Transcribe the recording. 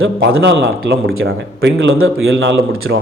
14 நாட்களில் முடிக்கிறாங்க. பெண்கள் வந்து 7 நாளில் முடிச்சிருவாங்க.